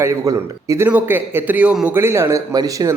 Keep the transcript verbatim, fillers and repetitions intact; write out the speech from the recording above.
കഴിവുകളുണ്ട്. ഇതിനുമൊക്കെ എത്രയോ മുകളിലാണ് മനുഷ്യൻ.